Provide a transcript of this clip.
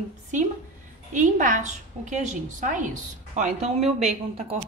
Em cima e embaixo o queijinho, só isso. Ó, então o meu bacon tá cortado.